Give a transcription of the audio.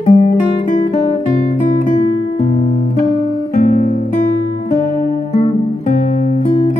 (no speech)